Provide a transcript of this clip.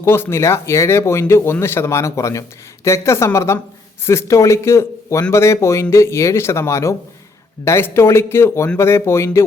Glucose നില 7.1% കുറഞ്ഞു. രക്തസമ്മർദ്ദം സിസ്റ്റോളിക് 9.7%-വും ഡയസ്റ്റോളിക് 9.